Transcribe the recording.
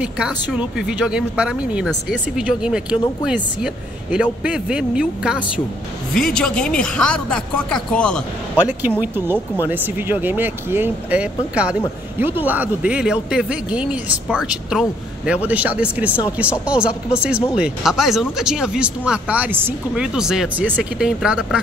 Casio Loop videogame para meninas. Esse videogame aqui eu não conhecia. Ele é o PV1000 Casio. Videogame raro da Coca-Cola. Olha que muito louco, mano. Esse videogame aqui é pancada, hein, mano. E o do lado dele é o TV Game Sportron, né? Eu vou deixar a descrição aqui, só pausar porque vocês vão ler. Rapaz, eu nunca tinha visto um Atari 5200. E esse aqui tem entrada para